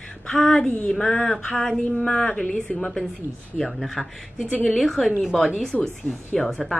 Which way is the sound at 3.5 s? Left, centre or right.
Centre.